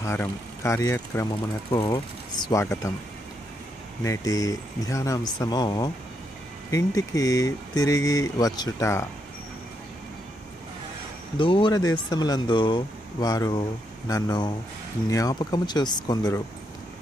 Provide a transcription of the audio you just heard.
ఆహారం కార్యక్రమమునకు స్వాగతం. నేటి ధ్యానాంశము ఇంటికి తిరిగి వచ్చుట. దూరదేశములందు వారు నన్ను జ్ఞాపకము చేసుకొందురు.